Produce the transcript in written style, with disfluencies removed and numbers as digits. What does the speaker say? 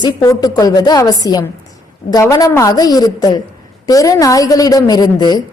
போட்டுக்கொள்வது அவசியம். கவனமாக இருத்தல். தெரு நாய்களிடமிருந்து.